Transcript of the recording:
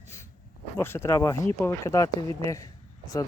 Бо ще треба гній повикидати від них.